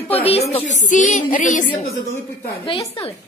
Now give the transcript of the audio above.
Повісток всі різні. Конкретно задали питання. Вияснили?